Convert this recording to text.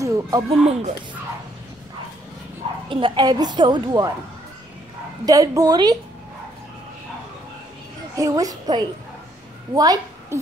Of Among Us. In the episode 1, dead body, he was paid. White.